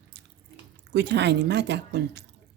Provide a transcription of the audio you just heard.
กุ้ยช่ายนี่มาจากคุณ